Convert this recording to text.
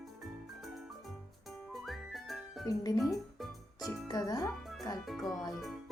పిండిని చిక్కగా కలుపుకోవాలి.